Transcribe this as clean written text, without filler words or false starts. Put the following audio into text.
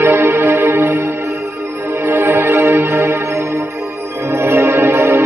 (no speech)